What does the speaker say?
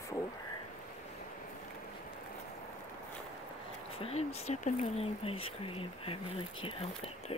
4. If I'm stepping on anybody's grave, I really can't help it.